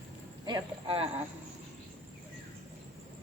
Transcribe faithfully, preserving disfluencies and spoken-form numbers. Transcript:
Ay, at, ah, ah.